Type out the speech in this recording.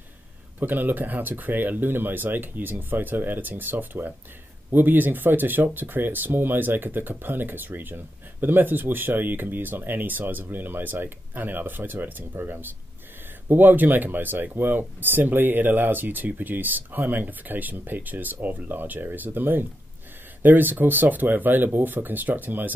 We're going to look at how to create a lunar mosaic using photo editing software. We'll be using Photoshop to create a small mosaic of the Copernicus region, but the methods we'll show you can be used on any size of lunar mosaic and in other photo editing programs. But why would you make a mosaic? Well, simply it allows you to produce high magnification pictures of large areas of the moon. There is, of course, software available for constructing mosaics.